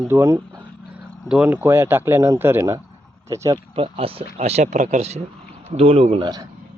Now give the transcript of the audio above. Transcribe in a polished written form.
दोन कोया टाकल्यानंतर आहे ना, त्याच्या अशा प्रकारचे दोन उगणार.